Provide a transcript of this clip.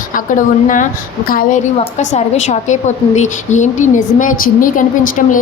అక్కడ ఉన్న కావేరి ఒక్కసారిగా షాక్ అయిపోతుంది. ఏంటి నిజమే, చిన్ని కనిపించడం లేదు.